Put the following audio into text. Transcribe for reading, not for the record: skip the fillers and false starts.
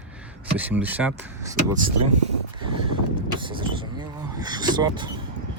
170, 123. Все зрозуміло. 600.